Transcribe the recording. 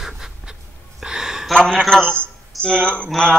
Там, мне кажется, на